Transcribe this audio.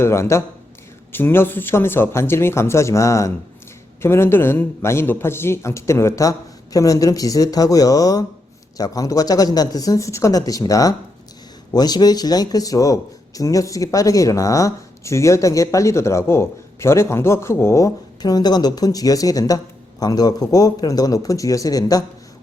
도달한다. 중력 수축하면서 반지름이 감소하지만 표면 온도는 많이 높아지지 않기 때문에 그렇다. 표면 온도는 비슷하고요. 자, 광도가 작아진다는 뜻은 수축한다는 뜻입니다. 원시별의 질량이 클수록 중력 수축이 빠르게 일어나 주계열 단계에 빨리 도달하고 별의 광도가 크고 표면 온도가 높은 주계열성이 된다. 광도가 크고 표면 온도가 높은 주계열성이 된다.